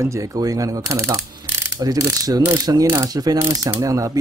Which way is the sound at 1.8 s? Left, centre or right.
Right.